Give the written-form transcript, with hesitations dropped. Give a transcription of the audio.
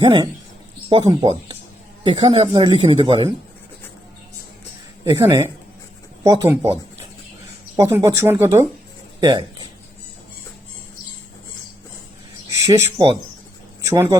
এখানে প্রথম পদ, এখানে আপনারা লিখে নিতে পারেন। এখানে প্রথম পদ, প্রথম পদ সমান কত? 1। শেষ পদ সমান কত?